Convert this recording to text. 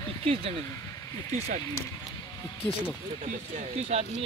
21 जने हैं, 21 आदमी। 21 लोग। 21 आदमी।